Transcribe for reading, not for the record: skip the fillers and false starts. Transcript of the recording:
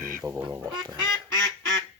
Babama bax be.